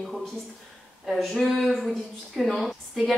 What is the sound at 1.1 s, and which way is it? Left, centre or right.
Speech, centre.